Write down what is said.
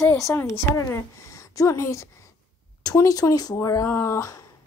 70 Saturday, June 8th, 2024.